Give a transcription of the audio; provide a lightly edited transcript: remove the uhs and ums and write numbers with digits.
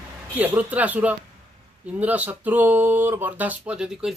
କିଏ? ବୃତ୍ରାସୁର। ଇନ୍ଦ୍ର ଶତ୍ରୁର ବର୍ଦ୍ଧାସ୍ପ ଯଦି କରି।